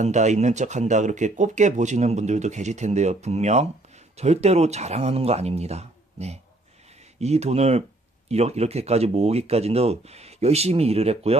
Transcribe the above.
한다, 있는 척한다 그렇게 꼽게 보시는 분들도 계실 텐데요. 분명 절대로 자랑하는 거 아닙니다. 네. 이 돈을 이렇게까지 모으기까지도 열심히 일을 했고요.